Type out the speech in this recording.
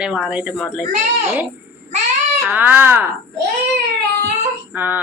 వాన అయితే మొదలైపోయింది.